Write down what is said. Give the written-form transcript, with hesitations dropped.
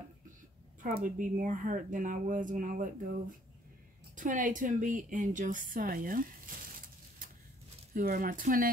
Probably be more hurt than I was when I let go of Twin A, Twin B, and Josiah, who are my Twin A.